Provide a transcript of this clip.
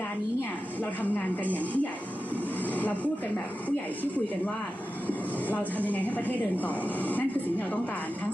นี้เนี่ยเราทำงานกันอย่างผู้ใหญ่ เราพูดกันแบบผู้ใหญ่ที่คุยกันว่า เราจะทำยังไงให้ประเทศเดินต่อ นั่นคือสิ่งที่เราต้องการทั้ง